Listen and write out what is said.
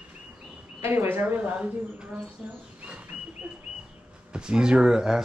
Anyways, are we allowed to do garage sales? It's easier to ask.